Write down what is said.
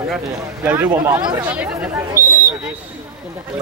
Yeah, we'll do one more after this.